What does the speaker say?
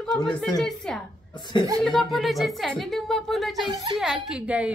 Nilikuapologizia. Nilikuapologizia. Nilimapologizia kigai.